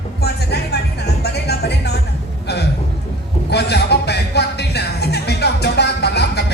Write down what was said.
กว่าจะได้มานี่นะ บ่ได้หลับบ่ได้นอนน่ะ เออ กว่าจะเอามาแป๋งวัดนี่นะ ปี้น้องจาวบ้านบ่หลับกั๋นเป